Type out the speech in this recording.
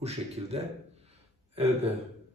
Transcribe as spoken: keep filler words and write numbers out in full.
Bu şekilde evde.